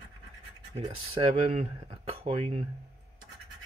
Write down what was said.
We got a 7, a coin.